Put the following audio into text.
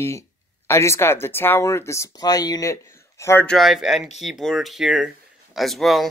I just got the tower, the supply unit, hard drive, and keyboard here as well.